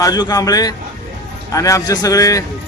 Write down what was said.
राजू कांबळे आणि आमचे सगळे.